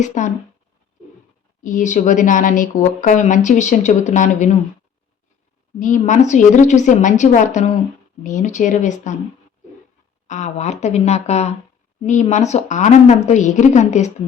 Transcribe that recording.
ఇస్తాను. ఈ శుభదినాన నీకు ఒక్క మంచి విషయం చెబుతున్నాను, విను. నీ మనసు ఎదురు చూసే మంచి వార్తను నేను చేరవేస్తాను. ఆ వార్త విన్నాక నీ మనసు ఆనందంతో ఎగిరి గంతేస్తుంది.